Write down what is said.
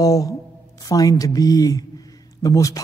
Find to be the most